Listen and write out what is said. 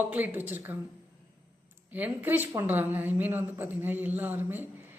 Chocolate வச்சுருக்காங்க, encourage பண்ணுறாங்க. ஐ மீன் வந்து பார்த்திங்கன்னா எல்லாருமே.